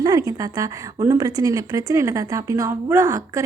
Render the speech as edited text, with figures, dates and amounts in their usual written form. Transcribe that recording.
இருக்கேன் தாத்தா, ஒன்றும் பிரச்சனை இல்லை, பிரச்சனை இல்லை தாத்தா அப்படின்னு அவ்வளோ அக்கறை.